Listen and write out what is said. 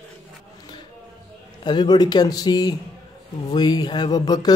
Everybody can see we have a buckle.